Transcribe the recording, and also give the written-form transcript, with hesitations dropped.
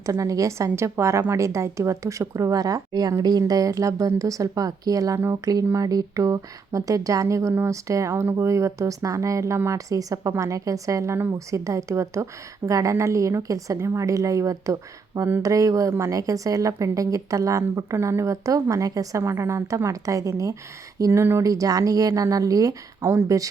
ನನಗೆ ಸಂಜೆ ವಾರ ಮಾಡಿದ್ದಾಯ್ತು ಇವತ್ತು ಶುಕ್ರವಾರ. ಈ ಅಂಗಡಿಯಿಂದ ಎಲ್ಲ ಬಂದು ಸ್ವಲ್ಪ ಅಕ್ಕಿ ಎಲ್ಲನೂ ಕ್ಲೀನ್ ಮಾಡಿ ಇಟ್ಟು, ಮತ್ತು ಜಾನಿಗೂ ಅಷ್ಟೇ, ಅವನಿಗೂ ಇವತ್ತು ಸ್ನಾನ ಎಲ್ಲ ಮಾಡಿಸಿ ಸ್ವಲ್ಪ ಮನೆ ಕೆಲಸ ಎಲ್ಲನೂ ಮುಗಿಸಿದ್ದಾಯ್ತು ಇವತ್ತು. ಗಾರ್ಡನಲ್ಲಿ ಏನೂ ಕೆಲಸನೇ ಮಾಡಿಲ್ಲ ಇವತ್ತು. ಅಂದರೆ ಮನೆ ಕೆಲಸ ಎಲ್ಲ ಪೆಂಡಿಂಗ್ ಇತ್ತಲ್ಲ ಅಂದ್ಬಿಟ್ಟು ನಾನು ಇವತ್ತು ಮನೆ ಕೆಲಸ ಮಾಡೋಣ ಅಂತ ಮಾಡ್ತಾಯಿದ್ದೀನಿ. ಇನ್ನು ನೋಡಿ ಜಾನಿಗೆ ನಾನಲ್ಲಿ ಅವ್ನು.